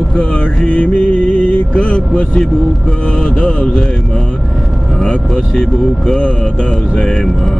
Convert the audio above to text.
Кажи ми, каква си бука да взема, каква си бука да взема.